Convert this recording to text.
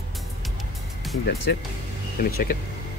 I think that's it. Let me check it.